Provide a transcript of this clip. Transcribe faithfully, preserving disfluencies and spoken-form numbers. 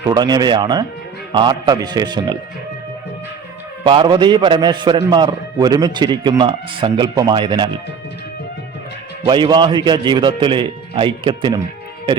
തുടങ്ങിയവയാണ് ആട്ടവിശേഷങ്ങൾ. പാർവതീ പരമേശ്വരന്മാർ ഒരുമിച്ചിരിക്കുന്ന സങ്കല്പമായതിനാൽ വൈവാഹിക ജീവിതത്തിലെ ഐക്യത്തിനും.